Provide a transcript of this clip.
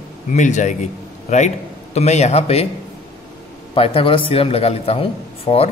मिल जाएगी, राइट। तो मैं यहाँ पे पाइथागोरस थ्योरम लगा लेता हूँ फॉर।